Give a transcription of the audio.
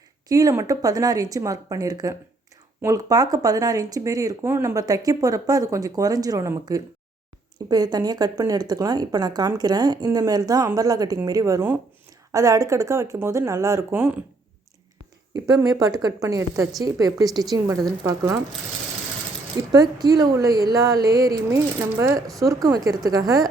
கீழே மட்டும் 16 inch mark பண்ணியிருக்கேன். உங்களுக்கு பார்க்க 16 இன்ச்சு மாரி இருக்கும். நம்ம தைக்க போகிறப்ப அது கொஞ்சம் குறைஞ்சிரும் நமக்கு. இப்போ இதை தனியாக கட் பண்ணி எடுத்துக்கலாம். இப்போ நான் காமிக்கிறேன். இந்த மாரி தான் அம்பர்லா கட்டிங் மாரி வரும். அதை அடுக்கடுக்காக வைக்கும் போது நல்லாயிருக்கும். இப்போ மேப்பாட்டு கட் பண்ணி எடுத்தாச்சு. இப்போ எப்படி ஸ்டிச்சிங் பண்ணுறதுன்னு பார்க்கலாம். இப்போ கீழே உள்ள எல்லா லேயரையுமே நம்ம சுருக்கம் வைக்கிறதுக்காக.